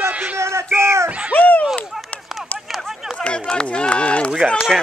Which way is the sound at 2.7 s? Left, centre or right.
Centre.